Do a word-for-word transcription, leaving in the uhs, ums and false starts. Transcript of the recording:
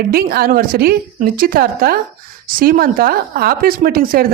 Wedding anniversary, ನಿಶ್ಚಿತಾರ್ಥ, ಸೀಮಂತ, office meeting ಸೇರಿದಂತೆ.